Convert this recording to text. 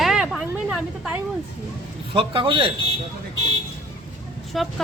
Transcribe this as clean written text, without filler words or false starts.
হ্যাঁ, ভাঙবে না, আমি তো তাই বলছি। সব কাগজের। সব।